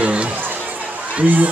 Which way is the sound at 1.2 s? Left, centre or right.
Right.